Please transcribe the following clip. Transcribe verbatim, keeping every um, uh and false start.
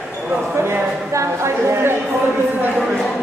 Yeah. Then I